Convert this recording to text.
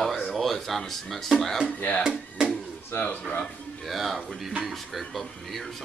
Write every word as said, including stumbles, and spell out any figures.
Oh, oh, it's on a cement slab? Yeah. Ooh. So that was rough. Yeah, what do you do? Scrape up the knee or something?